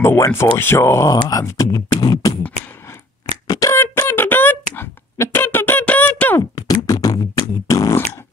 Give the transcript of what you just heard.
One for sure.